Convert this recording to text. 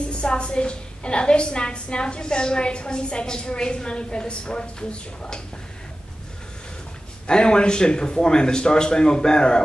Sausage, and other snacks now through February 22nd to raise money for the Sports Booster Club. Anyone interested in performing the Star Spangled Banner at